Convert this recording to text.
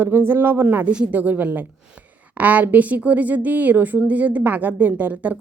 গরিবেন যে লবণ না দি সিদ্ধ গরিবার লাই। আর বেশি গরি যদি রসুন দি যদি বাগার দেন, তাহলে তার।